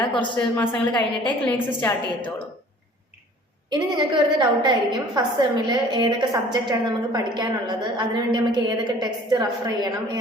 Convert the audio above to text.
കുറച്ച് മാസങ്ങൾ കഴിഞ്ഞിട്ടേ ക്ലിനിക്സ് സ്റ്റാർട്ട് ചെയ്യത്തുള്ളൂ. ഇനി നിങ്ങൾക്ക് വരുന്ന ഡൗട്ടായിരിക്കും, ഫസ്റ്റ് സെമ്മിൽ ഏതൊക്കെ സബ്ജക്റ്റാണ് നമുക്ക് പഠിക്കാനുള്ളത്, അതിനുവേണ്ടി നമുക്ക് ഏതൊക്കെ ടെക്സ്റ്റ് റെഫർ ചെയ്യണം,